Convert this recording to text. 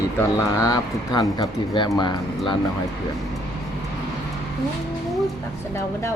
ต้อนรับทุกท่านครับที่แวะมาร้านน้าหอยเผือก โอ้ยผักสะเดากระเดา